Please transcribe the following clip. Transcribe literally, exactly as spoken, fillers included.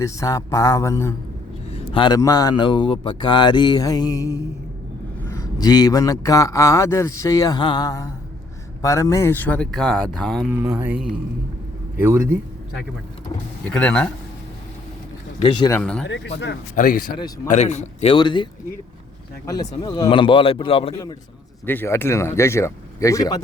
सा पावन हर मानव उपकारी है। जीवन का आदर्श यहाँ परमेश्वर का धाम है। ఏ ఊరిది? ఎక్కడేనా? జై శ్రీరామ్ నాన్న. హరే కృష్ణ, హరే కృష్ణ. ఏ ఊరిది? మనం పోవాలా ఇప్పుడు లోపలికి? జై శ్రీ అట్లేనా? జై శ్రీరామ్, జై శ్రీరామ్.